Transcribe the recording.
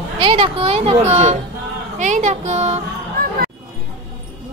এই দেখো, এই দেখো, এই দেখো।